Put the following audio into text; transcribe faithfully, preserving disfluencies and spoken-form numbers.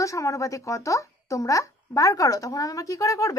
সমানুপাতিক কত তোমরা বার করো। তখন তোমরা কি করে করবে?